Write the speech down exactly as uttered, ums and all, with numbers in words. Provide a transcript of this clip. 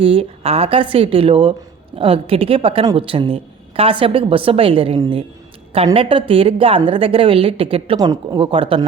ఆఖరి సీటులో కిటికీ పక్కన కూర్చుంది. కాసేపటికి బస్సు బయలుదేరింది. కండక్టర్ తీరిగ్గా అందరి దగ్గర వెళ్ళి టికెట్లు కొను కొడుతున్నాడు.